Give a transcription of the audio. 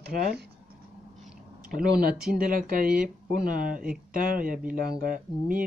Alors natindelaka ye mpona hectare ya bilanga.